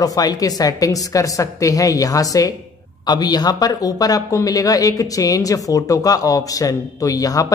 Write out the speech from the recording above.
Profile की settings कर सकते हैं यहाँ से। अब यहाँ पर ऊपर आपको मिलेगा एक चेंज फोटो का ऑप्शन, तो यहाँ पर।